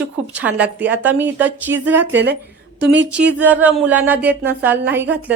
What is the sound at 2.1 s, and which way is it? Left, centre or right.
Speech, right.